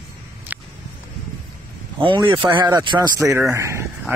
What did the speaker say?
Only if I had a translator, I